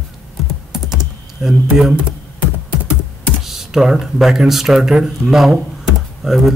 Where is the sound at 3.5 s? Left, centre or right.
Centre.